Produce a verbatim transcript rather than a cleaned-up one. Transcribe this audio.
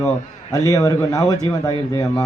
ಅಲ್ಲಿಯವರೆಗೂ ನಾವು ಜೀವಂತ ಆಗಿರ್ತೀವಿ ಅಮ್ಮ.